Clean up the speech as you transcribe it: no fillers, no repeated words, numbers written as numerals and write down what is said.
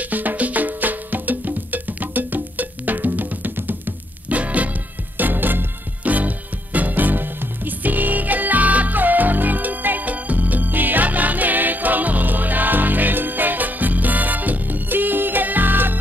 Y sigue la corriente y háblame como la gente. Sigue la